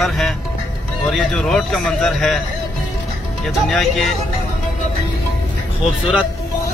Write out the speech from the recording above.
है और ये जो रोड का मंजर है ये दुनिया के खूबसूरत।